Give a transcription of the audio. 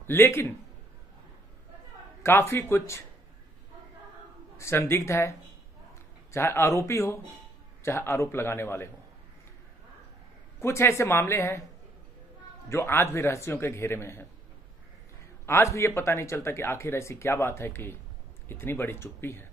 लेकिन काफी कुछ संदिग्ध है, चाहे आरोपी हो चाहे आरोप लगाने वाले हो। कुछ ऐसे मामले हैं जो आज भी रहस्यों के घेरे में हैं। आज भी ये पता नहीं चलता कि आखिर ऐसी क्या बात है कि इतनी बड़ी चुप्पी है।